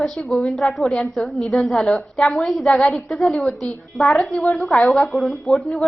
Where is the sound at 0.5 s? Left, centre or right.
Centre.